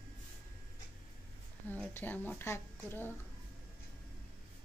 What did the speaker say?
ଆଉ ଏଠି ଆମ ଠାକୁର।